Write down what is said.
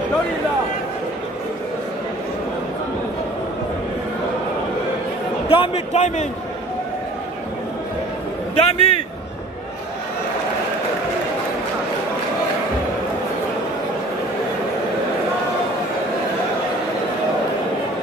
Gorilla. Dummy timing. Dummy.